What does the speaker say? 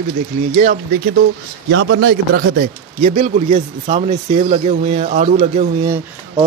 भी देख लिए। ये आप देखें तो यहाँ पर ना एक दरख्त है, ये बिल्कुल ये सामने सेब लगे हुए हैं, आड़ू लगे हुए हैं। और।